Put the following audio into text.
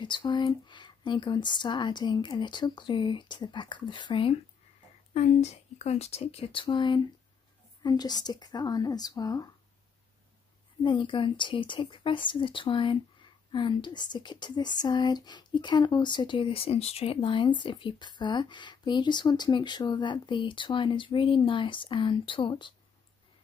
Your twine, and you're going to start adding a little glue to the back of the frame, and you're going to take your twine and just stick that on as well. And then you're going to take the rest of the twine and stick it to this side. You can also do this in straight lines if you prefer, but you just want to make sure that the twine is really nice and taut.